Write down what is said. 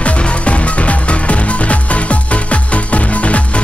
(no speech)